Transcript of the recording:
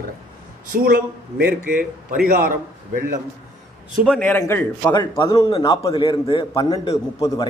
சூலம் மேற்கு, பரிகாரம் வெள்ளம். சுப நேரங்கள் பகல் 11:40 12:30 வரை.